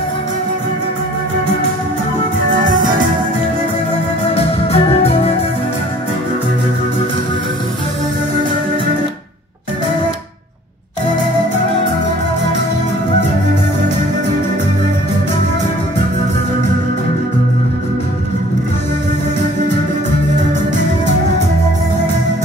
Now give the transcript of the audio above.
(no speech)